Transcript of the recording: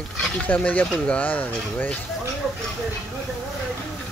Quizá media pulgada de grueso.